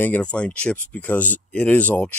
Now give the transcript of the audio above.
Ain't gonna find chips because it is all